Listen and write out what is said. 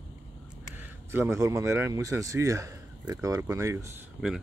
Es la mejor manera y muy sencilla de acabar con ellos. Miren.